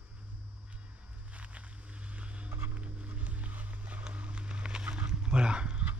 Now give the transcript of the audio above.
Voilà.